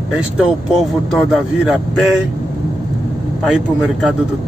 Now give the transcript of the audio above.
Este é o povo todo a vir a pé para ir para o mercado do